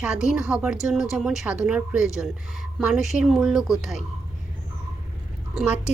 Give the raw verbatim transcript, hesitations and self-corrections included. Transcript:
স্বাধীন হবার জন্য যেমন সাধনার প্রয়োজন। মানুষের মূল্য কোথায়? মাতৃ।